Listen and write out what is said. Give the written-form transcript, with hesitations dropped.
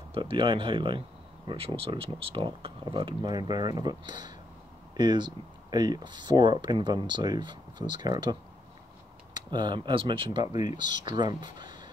That the Iron Halo, which also is not stock, I've added my own variant of it, is a 4-up invuln save for this character. As mentioned about the strength,